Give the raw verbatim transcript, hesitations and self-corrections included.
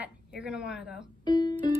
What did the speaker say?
You're gonna wanna go.